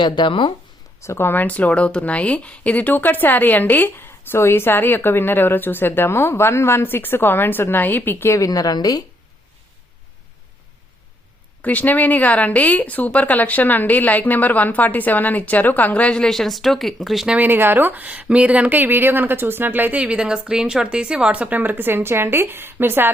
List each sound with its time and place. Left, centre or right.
0.9 s speech: left
8.4 s a woman's voice: left
11.6 s speech: left; by 17.2 s centre
17.2 s speech: right